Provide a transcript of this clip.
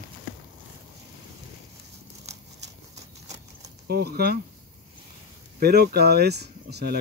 Hoja, pero cada vez, o sea, la